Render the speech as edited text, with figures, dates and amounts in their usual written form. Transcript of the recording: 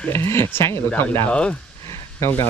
Sáng giờ tôi không đào. Không.